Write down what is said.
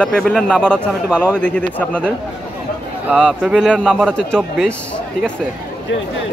Pavilion number হচ্ছে, আমি একটু ভালোভাবে দেখিয়ে দিচ্ছি আপনাদের। প্যাভিলিয়ন নাম্বার হচ্ছে 24, ঠিক আছে।